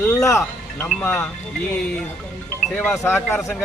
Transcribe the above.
ಎಲ್ಲ ನಮ್ಮ ಈ ಸೇವಾ ಸಹಕಾರ ಸಂಘ.